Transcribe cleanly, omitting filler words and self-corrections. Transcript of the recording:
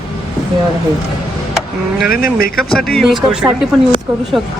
हे बघा हे. आणि ते मेकअपसाठी यूज करू शकतो. मेकअपसाठी पण यूज करू शकतो.